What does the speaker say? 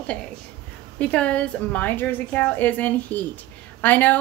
Day because my Jersey cow is in heat. I know.